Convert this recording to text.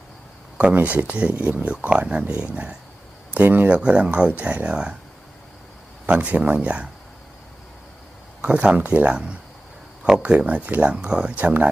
ก็มีสิทธิ์ที่จะอิ่มอยู่ก่อนนั่นเองนะ ทีนี้เราก็ต้องเข้าใจแล้วว่า บางสิ่งบางอย่าง เขาทำทีหลัง เขาเกิดมาทีหลังก็ชำนาญ